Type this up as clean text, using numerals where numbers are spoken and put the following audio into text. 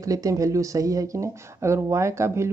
लेते हैं वैल्यू सही है कि नहीं। अगर y का वैल्यू।